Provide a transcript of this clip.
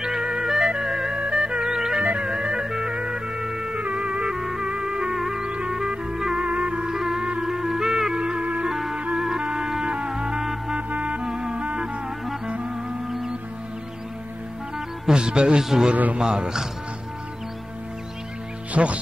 اوزبه‌اوز وورولماریق. چوخ.